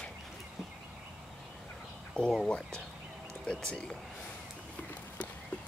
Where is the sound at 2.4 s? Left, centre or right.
Centre.